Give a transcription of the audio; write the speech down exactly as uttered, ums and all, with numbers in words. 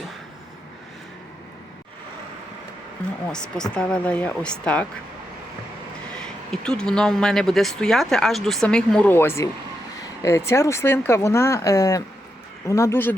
Ну ось, поставила я ось так. І тут воно в мене буде стояти аж до самих морозів. Ця рослинка, вона, вона дуже